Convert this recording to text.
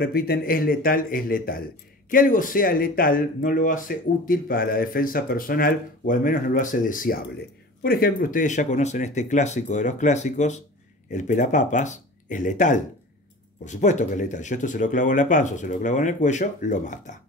Repiten, es letal, es letal. Que algo sea letal no lo hace útil para la defensa personal o al menos no lo hace deseable. Por ejemplo, ustedes ya conocen este clásico de los clásicos, el pelapapas, es letal. Por supuesto que es letal. Yo esto se lo clavo en la panza, se lo clavo en el cuello, lo mata.